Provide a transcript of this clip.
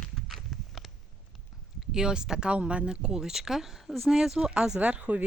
І ось така у мене кулечка знизу, а зверху.